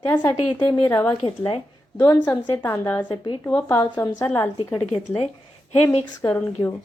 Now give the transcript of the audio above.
त्यासाठी इथे मी रवा घेतलाय, 2 चमचे तांदळाचे पीठ व पाव चमचा लाल तिखट घेतले. हे मिक्स करून घेऊ.